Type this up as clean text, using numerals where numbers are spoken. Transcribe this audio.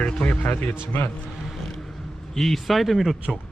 통해 봐야 되겠지만 이 사이드미러 쪽.